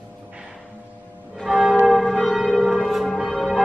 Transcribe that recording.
(no speech)